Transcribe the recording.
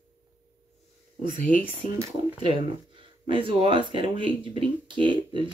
Os reis se encontrando. Mas o Oscar era um rei de brinquedo.